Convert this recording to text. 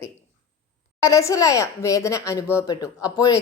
കലശലായ വേദന അനുഭവപ്പെട്ടു. അപ്പോഴേക്കും.